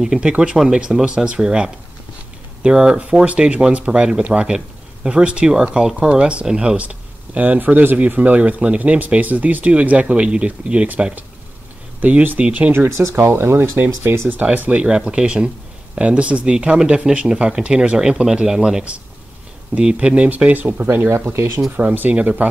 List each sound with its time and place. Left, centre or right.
0.0 s speech: centre
6.8 s speech: right
12.0 s speech: right
12.7 s speech: right
14.4 s speech: right
14.9 s speech: centre; by 21.2 s right
21.3 s speech: right
21.9 s speech: right